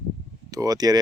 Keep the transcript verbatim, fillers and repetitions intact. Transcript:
તો અત્યારે.